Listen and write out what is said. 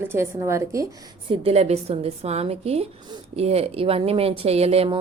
చేసిన వారికి సిద్ధి లభిస్తుంది. స్వామికి ఇవన్నీ మేము చేయలేము.